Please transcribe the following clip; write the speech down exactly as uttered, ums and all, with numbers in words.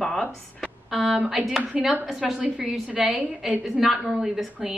Bob's. Um, I did clean up, especially for you today. It is not normally this clean.